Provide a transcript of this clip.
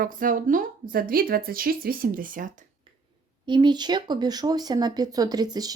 За одну, за дві 26,80. І мій чек обійшовся на 536.